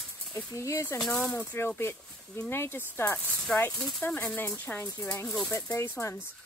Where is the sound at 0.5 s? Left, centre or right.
Left.